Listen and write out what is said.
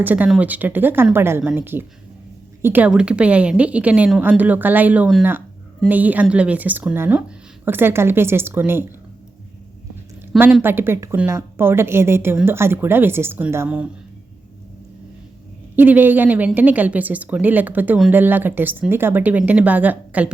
పలచదనం వచ్చేటట్టుగా కనపడాలి మనకి. ఇక ఉడికిపోయాయండి. ఇక నేను అందులో కళాయిలో ఉన్న నెయ్యి అందులో వేసేసుకున్నాను. ఒకసారి కలిపేసేసుకొని మనం పట్టి పెట్టుకున్న పౌడర్ ఏదైతే ఉందో అది కూడా వేసేసుకుందాము. ఇది వేయగానే వెంటనే కలిపేసేసుకోండి, లేకపోతే ఉండల్లా కట్టేస్తుంది. కాబట్టి వెంటనే బాగా కలిపి.